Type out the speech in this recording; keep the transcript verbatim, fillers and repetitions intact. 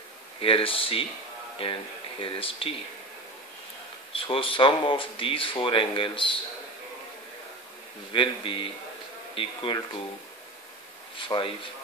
Here is C and here is T. So sum of these four angles will be equal to five.